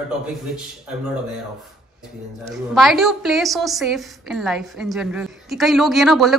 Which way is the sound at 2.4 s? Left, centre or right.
Centre.